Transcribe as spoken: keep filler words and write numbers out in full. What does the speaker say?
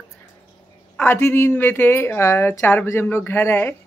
आधी नींद में थे, चार बजे हम लोग घर आए।